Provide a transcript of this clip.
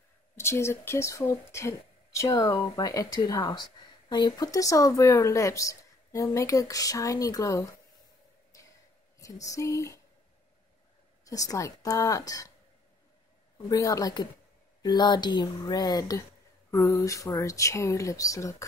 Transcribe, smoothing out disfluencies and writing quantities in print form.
Which is a Kissful Tint Joe by Etude House. Now you put this all over your lips and it'll make a shiny glow. You can see, just like that. Bring out like a bloody red rouge for a cherry lips look.